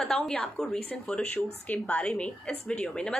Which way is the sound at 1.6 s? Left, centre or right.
Left.